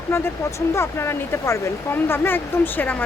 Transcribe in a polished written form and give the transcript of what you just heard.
আপনাদের পছন্দ আপনারা নিতে পারবেন কম দামে, একদম সেরা।